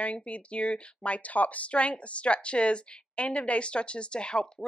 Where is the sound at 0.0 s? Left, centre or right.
Left.